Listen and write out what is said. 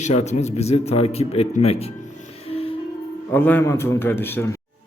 Şartımız bizi takip etmek. Allah'a emanet olun kardeşlerim.